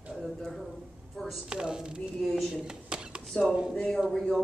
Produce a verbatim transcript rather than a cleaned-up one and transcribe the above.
uh, the, her first uh, mediation. So they are reopening.